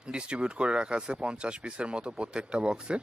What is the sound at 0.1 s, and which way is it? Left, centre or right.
Speech, centre.